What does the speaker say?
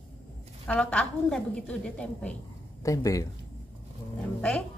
Kalau tahu ndak begitu, dia tempe. Tempe ya? Tempe.